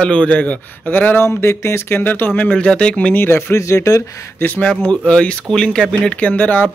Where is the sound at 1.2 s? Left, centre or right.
Left.